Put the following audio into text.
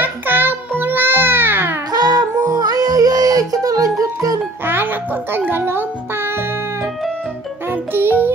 Kamu lah. Kamu, ayo, ayo, ayo, kita lanjutkan. Kan aku kan gak lompat. Nanti.